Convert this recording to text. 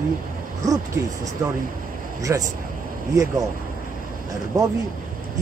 Krótkiej historii Brzeska, jego herbowi.